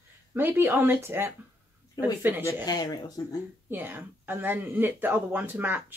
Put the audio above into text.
Maybe I'll knit it and finish it. Repair it or something. Yeah, and then knit the other one to match.